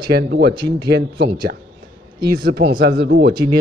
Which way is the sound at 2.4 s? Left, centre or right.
Right.